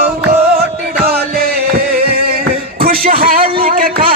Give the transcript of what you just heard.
Vote डाले। खुशहाली के।